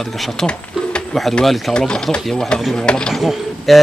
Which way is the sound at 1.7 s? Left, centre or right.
Left.